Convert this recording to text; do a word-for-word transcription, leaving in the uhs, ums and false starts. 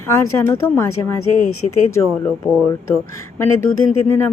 আর জানো তো, মাঝে মাঝে এসিতে জলও পড়তো, মানে দুদিন তিন দিন।